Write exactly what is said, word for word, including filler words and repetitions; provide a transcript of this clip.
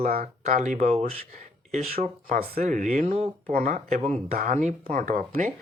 কালিবাউস এসব মাছের রেণু পোনা এবং ধানি পোনাটাও আপনি।